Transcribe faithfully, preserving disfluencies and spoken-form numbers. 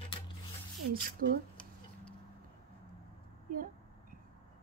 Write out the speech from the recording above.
It's good. Yeah.